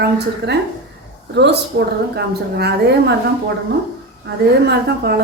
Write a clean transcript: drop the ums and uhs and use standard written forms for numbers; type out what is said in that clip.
காமிச்சிருக்கிறேன், rose போடுறதும் காமிச்சிருக்கிறேன். அதே மாதிரி தான் போடணும், அதே மாதிரி தான் ஃபாலோ.